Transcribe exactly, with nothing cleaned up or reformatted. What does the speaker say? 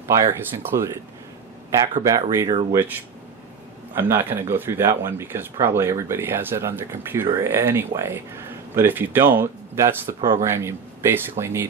Beyer has included. Acrobat Reader, which I'm not gonna go through that one because probably everybody has that on their computer anyway. But if you don't, that's the program you basically need.